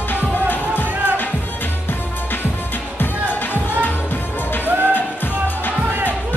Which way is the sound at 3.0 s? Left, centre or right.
Left.